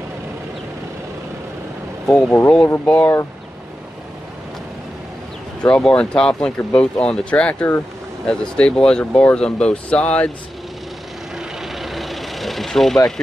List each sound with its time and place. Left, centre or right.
2.0 s speech: centre
2.8 s speech: left
5.7 s speech: centre
11.3 s vehicle: centre